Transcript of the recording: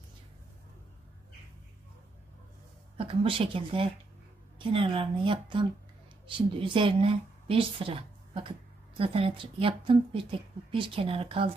Bakın bu şekilde kenarlarını yaptım. Şimdi üzerine bir sıra, bakın zaten yaptım, bir tek bir kenarı kaldı.